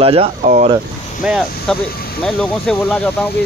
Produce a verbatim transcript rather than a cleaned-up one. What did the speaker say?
Plaza. और मैं सब मैं लोगों से बोलना चाहता हूँ कि।